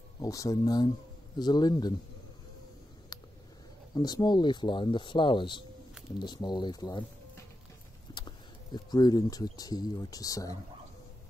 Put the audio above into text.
Also known as a linden. And the small leaf lime, the flowers from the small leaf lime, if brewed into a tea or a tisane,